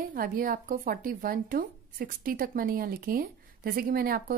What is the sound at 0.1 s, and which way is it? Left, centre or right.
A woman's voice, right.